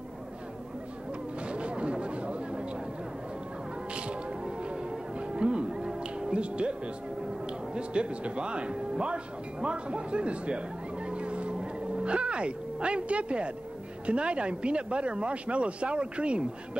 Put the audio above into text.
This dip is divine. Marsha, what's in this dip? Hi, I'm Diphead. Tonight I'm peanut butter marshmallow sour cream.